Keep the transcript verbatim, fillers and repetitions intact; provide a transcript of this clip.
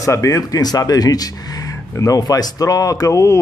Sabendo, quem sabe a gente não faz troca ou